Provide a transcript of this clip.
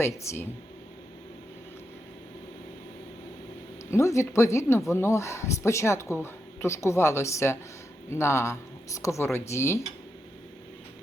Спеції. Ну, відповідно, воно спочатку тушкувалося на сковороді.